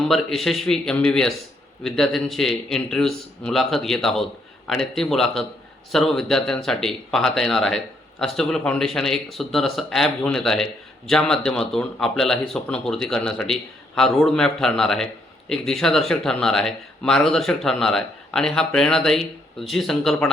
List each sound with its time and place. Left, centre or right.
0.0 s a man's voice: centre